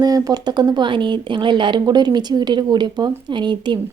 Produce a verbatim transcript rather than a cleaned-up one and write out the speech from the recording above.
പുറത്തൊക്കെ ഒന്ന് പോകാൻ അനിയ ഞങ്ങളെല്ലാവരും കൂടെ ഒരുമിച്ച് വീട്ടിൽ കൂടിയപ്പോൾ അനിയത്തിയും.